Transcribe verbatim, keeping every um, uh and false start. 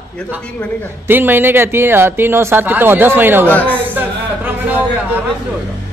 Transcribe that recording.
ये तो तीन महीने का है। तीन महीने का, तीन तीन और सात कितना हुआ? दस महीना हुआ। सत्रह महीना हो गया, आराम से होगा।